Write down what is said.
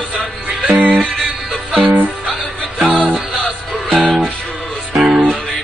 And we laid it in the flats, and if it doesn't last forever, sure as.